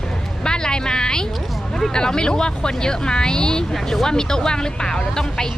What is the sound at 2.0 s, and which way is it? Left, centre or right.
Speech, left.